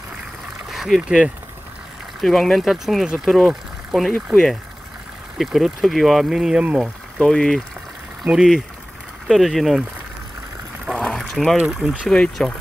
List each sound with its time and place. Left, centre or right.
0.7 s a sound: centre
1.0 s speech: centre
2.1 s speech: centre
5.4 s speech: centre
7.2 s speech: centre
8.2 s speech: centre
11.0 s a sound: centre
11.5 s speech: centre
12.1 s speech: centre